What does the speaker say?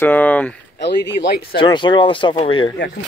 LED light set. Jonas, look at all the stuff over here. Yeah, come